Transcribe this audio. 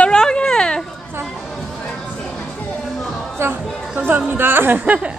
사랑해. 자, 감사합니다.